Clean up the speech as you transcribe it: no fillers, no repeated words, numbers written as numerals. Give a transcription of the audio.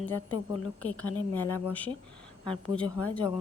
যাত্রা উপলক্ষে এখানে মেলা বসে আর পুজো হয়।